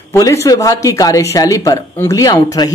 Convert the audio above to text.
Police विभाग की कार्यशैली पर उंगलियां उठ रही।